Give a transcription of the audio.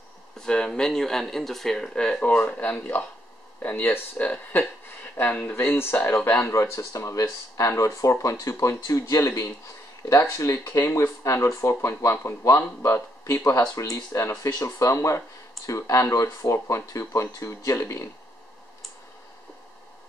The menu and interfere, and yes, and the inside of the Android system of this Android 4.2.2 Jelly Bean. It actually came with Android 4.1.1, but Pipo has released an official firmware to Android 4.2.2 Jelly Bean.